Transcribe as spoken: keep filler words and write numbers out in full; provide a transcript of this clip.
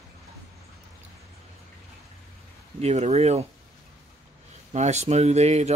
Give it a real nice smooth edge.